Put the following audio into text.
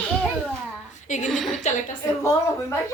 এই গেঞ্জি খুব চালাইতাছে।